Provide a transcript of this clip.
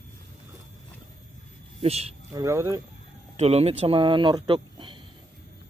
Wis, Berapa tuh? Dolomit sama Nordok.